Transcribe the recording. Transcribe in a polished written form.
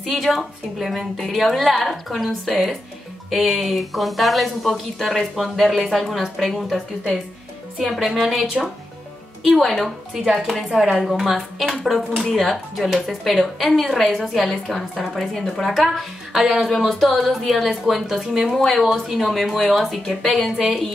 Sencillo, simplemente quería hablar con ustedes, contarles un poquito, responderles algunas preguntas que ustedes siempre me han hecho. Y bueno, si ya quieren saber algo más en profundidad, yo los espero en mis redes sociales que van a estar apareciendo por acá. Allá nos vemos todos los días, les cuento si me muevo, si no me muevo, así que péguense y